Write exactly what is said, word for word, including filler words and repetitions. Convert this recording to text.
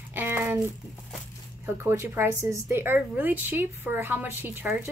And he'll quote you prices. They are really cheap for how much he charges.